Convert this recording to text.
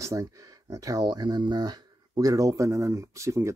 Thing, a towel, and then we'll get it open and then see if we can get.